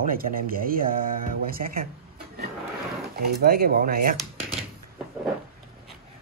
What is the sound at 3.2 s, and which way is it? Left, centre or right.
Speech, right.